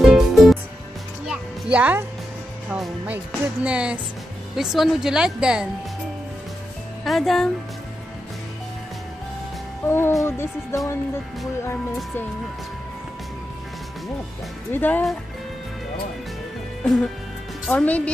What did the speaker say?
Yeah. Yeah? Oh my goodness. Which one would you like then? Adam? Oh, this is the one that we are missing. With that? Or maybe